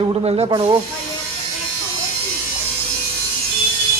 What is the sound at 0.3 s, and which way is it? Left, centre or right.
Speech, centre.